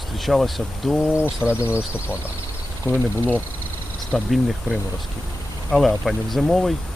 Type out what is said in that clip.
Зустрічалася до середини листопада, коли не було стабільних приморозків. Але опеньок зимовий.